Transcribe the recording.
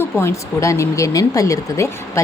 Points ಕೂಡ ನಿಮಗೆ ನೆನಪಲ್ಲಿರ್ತದೆ.